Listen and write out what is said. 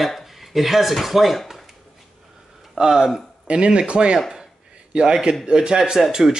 It has a clamp. And in the clamp, yeah, I could attach that to a